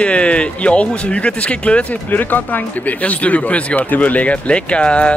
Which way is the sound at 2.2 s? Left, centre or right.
Left.